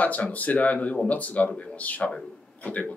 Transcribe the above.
あちゃんの世代のような津軽弁をしゃべるコテコ。